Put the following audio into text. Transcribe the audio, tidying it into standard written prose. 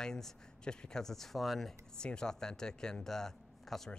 Just because it's fun, it seems authentic, and customers.